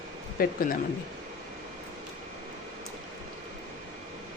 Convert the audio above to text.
పెట్టుకుందామండి.